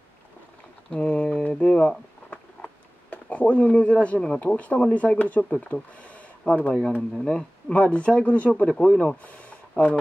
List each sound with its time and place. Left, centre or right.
0.8 s a sound: left
1.5 s speech: centre
7.7 s speech: left
8.8 s speech: left